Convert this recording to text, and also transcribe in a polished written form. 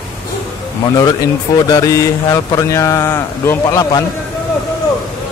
Menurut info dari helpernya 248.